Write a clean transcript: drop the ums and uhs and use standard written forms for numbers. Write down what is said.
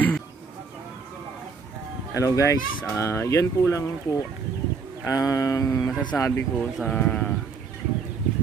Hello guys, yan po lang po ang masasabi ko sa.